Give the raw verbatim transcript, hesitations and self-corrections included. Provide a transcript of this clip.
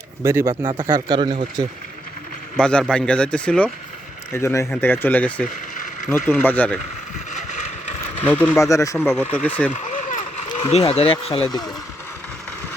বেড়িবাঁধ না থাকার কারণে হচ্ছে বাজার ভাঙ্গা যাইতেছিল, এই জন্য এখান থেকে চলে গেছে নতুন বাজারে। নতুন বাজারে সম্ভবত গেছে দুই হাজার এক সালের দিকে।